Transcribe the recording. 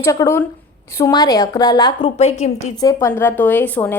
यांच्याकडून सुमारे 11 लाख रुपये किमतीचे 15 तोळे सोन्या.